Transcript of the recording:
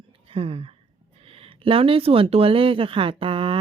ค่ะ แล้วในส่วนตัวเลขอะค่ะตา